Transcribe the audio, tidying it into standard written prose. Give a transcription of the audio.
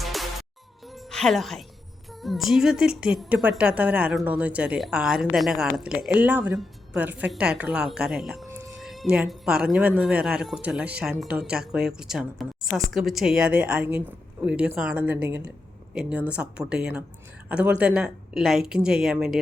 Hello hi. ജീവിതത്തിൽ തെറ്റ് പറ്റാത്തവരാരുണ്ടോയെന്ന് വെച്ചാൽ ആരും തന്നെ കാണത്തില്ല. എല്ലാവരും പെർഫെക്റ്റ് ആയിട്ടുള്ള ആൾക്കാരല്ല. ഞാൻ പറഞ്ഞു വന്നത് വേറെ ആരെക്കുറിച്ചല്ല, ഷൈൻ ടോം ചാക്കോയെക്കുറിച്ചാണ്. സബ്സ്ക്രൈബ് ചെയ്യാതെ ആരെങ്കിലും വീഡിയോ കാണുന്നുണ്ടെങ്കിൽ എന്നെ ഒന്ന് സപ്പോർട്ട് ചെയ്യണം. അതുപോലെ തന്നെ ലൈക്കും ചെയ്യാൻ വേണ്ടി.